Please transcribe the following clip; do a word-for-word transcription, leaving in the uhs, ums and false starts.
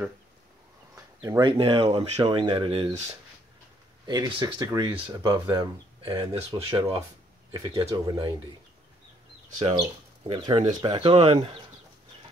And right now I'm showing that it is eighty-six degrees above them, and this will shut off if it gets over ninety. So I'm gonna turn this back on.